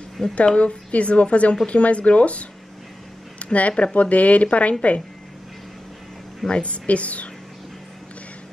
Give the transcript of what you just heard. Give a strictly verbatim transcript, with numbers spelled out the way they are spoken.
Então eu fiz, vou fazer um pouquinho mais grosso, né, pra poder ele parar em pé. Mais espesso.